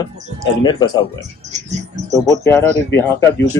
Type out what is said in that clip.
अजमेर बसा हुआ है। तो बहुत प्यारा और यहाँ का व्यू भी।